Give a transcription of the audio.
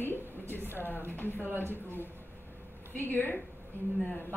Which is a mythological figure in the